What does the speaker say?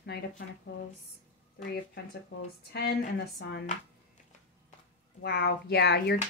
Knight of Pentacles, Three of Pentacles, 10, and the Sun. Wow. Yeah, you're